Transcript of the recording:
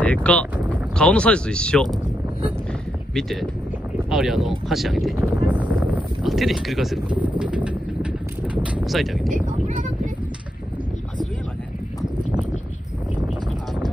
でかっ。顔のサイズと一緒。見て。あおり、箸あげて。あ、手でひっくり返せるか。押さえてあげて。あ、そういえばね。